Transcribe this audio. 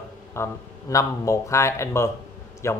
512M dòng.